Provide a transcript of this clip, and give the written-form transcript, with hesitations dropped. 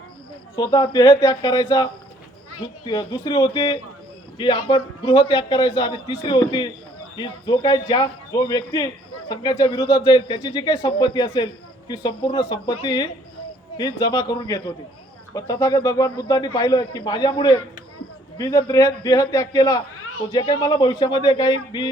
स्वतः देहत्याग करायचा, दुसरी होती की आपण गृहत्याग करायचा आणि तिसरी होती की जो व्यक्ती संघाच्या विरोधात जाईल त्याची जी काही संपत्ती असेल ती संपूर्ण संपत्ती ही ती जमा करून घेत होती. पण तथागत भगवान बुद्धांनी पाहिलं की माझ्यामुळे मी जर देहत्याग केला तो जे काही मला भविष्यामध्ये काही मी.